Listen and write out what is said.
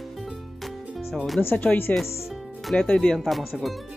So, dun sa choices, letter D ang tamang sagot.